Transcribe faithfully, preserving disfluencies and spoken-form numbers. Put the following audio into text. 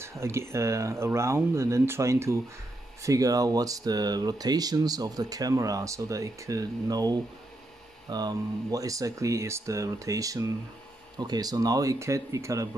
uh, around and then trying to figure out what's the rotations of the camera so that it could know um, what exactly is the rotation. Okay, so now it can it calibrates.